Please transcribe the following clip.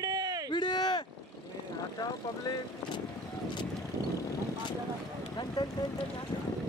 Public.